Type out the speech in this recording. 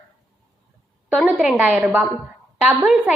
92,000 ரூபாய். டபுள்.